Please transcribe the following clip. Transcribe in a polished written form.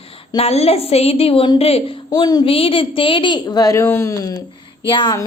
நல்ல செய்தி ஒன்று உன் வீடு தேடி வரும். யாம்.